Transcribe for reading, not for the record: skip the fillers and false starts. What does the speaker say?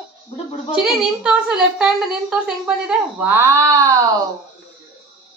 ಬಿಡು ಬಿಡು. ಚಿನಿ, ನಿನ್ ತೋರ್ಸು, ಲೆಫ್ಟ್ ಹ್ಯಾಂಡ್ ನಿನ್ ತೋರ್ಸು, ಹೆಂಗ್ ಬಂದಿದೆ? ವಾವ್.